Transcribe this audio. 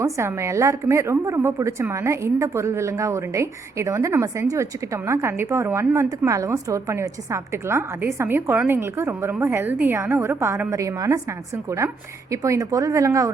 So நம்ம எல்லாருக்குமே ரொம்ப ரொம்ப பிடிச்சமான இந்த பொருள் விலங்கா உருண்டை இதை வந்து நம்ம செஞ்சு வச்சுக்கிட்டோம்னா கண்டிப்பாக ஒரு 1 மந்த்துக்கு மேலவும் ஸ்டோர் பண்ணி வச்சு சாப்பிட்டுக்கலாம். அதே சமயம் குழந்தைங்களுக்கு ரொம்ப ரொம்ப ஹெல்த்தியான ஒரு பாரம்பரியமான ஸ்நாக்ஸும் கூட. இப்போ இந்த பொருள் விலங்கா